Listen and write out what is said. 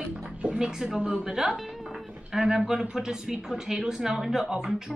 Mix it a little bit up, and I'm going to put the sweet potatoes now in the oven to